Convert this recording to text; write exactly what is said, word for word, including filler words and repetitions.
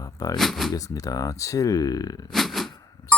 빨리 버리겠습니다. 칠.